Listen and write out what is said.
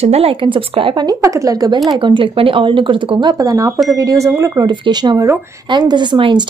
இருந்தால் like and subscribe பண்ணி பக்கத்தில் இருக்க bell icon click பண்ணி ஆல்னு கொடுத்துக்கோங்க. அப்போ தான் நான் போடுற வீடியோஸ் உங்களுக்கு நோட்டிஃபிகேஷனாக வரும். And this is my Insta.